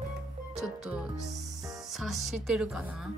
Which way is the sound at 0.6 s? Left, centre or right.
Centre.